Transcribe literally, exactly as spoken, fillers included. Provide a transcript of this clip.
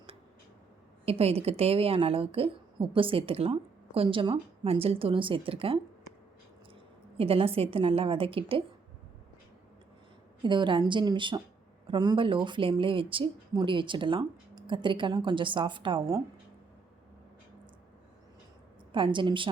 இப்போ இதுக்கு தேவையான அளவுக்கு உப்பு சேர்த்துக்கலாம். கொஞ்சமாக மஞ்சள் தூளும் சேர்த்துருக்கேன். இதெல்லாம் சேர்த்து நல்லா வதக்கிட்டு இதை ஒரு அஞ்சு நிமிஷம் ரொம்ப லோ ஃப்ளேம்லேயே வச்சு மூடி வச்சிடலாம். கத்திரிக்காயெலாம் கொஞ்சம் சாஃப்டாகும். இப்போ அஞ்சு நிமிஷம்.